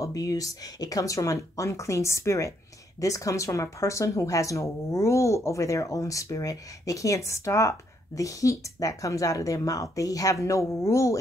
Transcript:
Abuse. It comes from an unclean spirit. This comes from a person who has no rule over their own spirit. They can't stop the heat that comes out of their mouth. They have no rule.